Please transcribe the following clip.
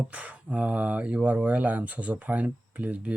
You are well. I am so fine. Please be.